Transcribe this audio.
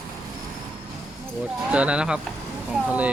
โอ้เจอแล้วนะครับ ของทะเล